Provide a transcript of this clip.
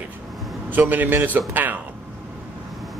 So many minutes a pound.